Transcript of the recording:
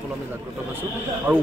আমি জাগ্ৰত হৈছোঁ আৰু।